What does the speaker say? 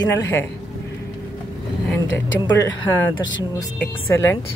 Hai. And temple darshan was excellent.